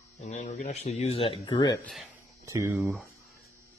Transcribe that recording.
And then we're going to actually use that grit to